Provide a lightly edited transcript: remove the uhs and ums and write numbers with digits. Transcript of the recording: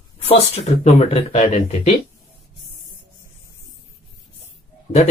First trigonometric identity, that